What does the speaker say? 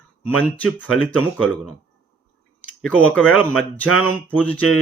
మంచి ఫలితము కలుగును. ఇక ఒకవేళ మధ్యాహ్నం పూజ.